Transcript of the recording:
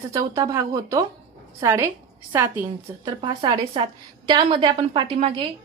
चौथा भाग होतो 7.5 इंच. तर पहा 7.5, त्यामध्ये आपण पाठीमागे.